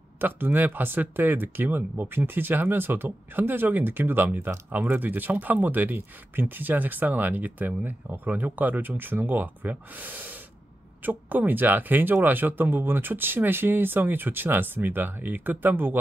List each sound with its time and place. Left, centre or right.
0.2 s speech: right